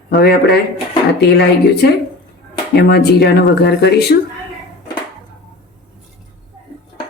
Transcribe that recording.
હવે આપણે આ તેલ આવી ગયું છે, એમાં જીરાનો વઘાર કરીશું.